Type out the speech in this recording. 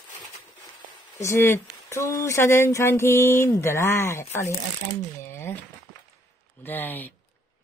这是2020 July 2023年，我们在。